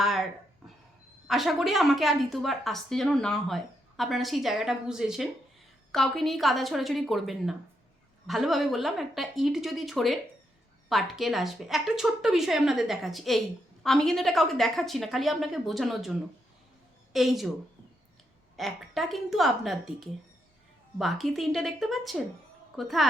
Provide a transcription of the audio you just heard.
আর আশা করি আমাকে আর দ্বিতীয়বার আসতে যেন না হয়। আপনারা সেই জায়গাটা বুঝেছেন। কাউকে নিয়ে কাদা ছড়াছড়ি করবেন না। ভালোভাবে বললাম, একটা ইট যদি ছোড়েন পাটকেল আসবে। একটা ছোট্ট বিষয় আপনাদের দেখাচ্ছি, এই আমি কিন্তু এটা কাউকে দেখাচ্ছি না, খালি আপনাকে বোঝানোর জন্য। এই যে একটা কিন্তু আপনার দিকে, বাকি তিনটে দেখতে পাচ্ছেন কোথায়?